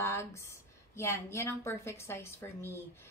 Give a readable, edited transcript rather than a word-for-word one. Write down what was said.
Bags. Yan ang perfect size for me.